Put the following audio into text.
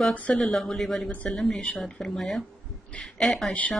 पाक सल्लल्लाहु अलैहि वसल्लम ने इरशाद फरमाया, ए आयशा।